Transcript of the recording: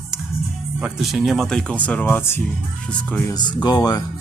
Praktycznie nie ma tej konserwacji, wszystko jest gołe.